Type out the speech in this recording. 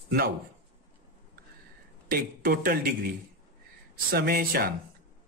Now take total degree, summation.